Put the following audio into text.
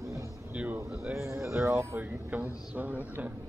A few over there. They're all fucking coming swimming.